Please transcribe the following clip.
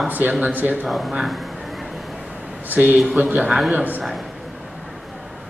เสียเงินเสียทองมาก สี่คนจะหาเรื่องใส่